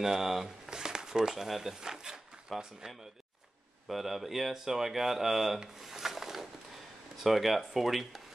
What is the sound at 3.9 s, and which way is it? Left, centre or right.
Speech, centre.